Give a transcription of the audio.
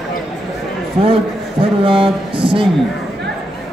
Ford Fedorov Singh.